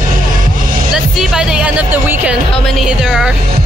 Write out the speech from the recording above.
Let's see by the end of the weekend how many there are.